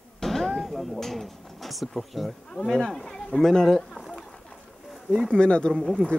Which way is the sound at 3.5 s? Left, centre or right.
Centre.